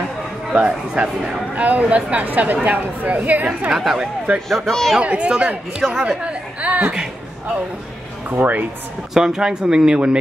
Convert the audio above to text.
But he's happy now. Oh, let's not shove it down the throat. Here, I'm sorry. Yeah, not that way. Sorry, no, no, no, it's still there. You still have it. Okay. Oh. Great. So I'm trying something new when making